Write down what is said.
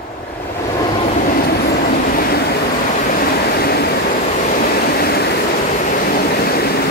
(no speech)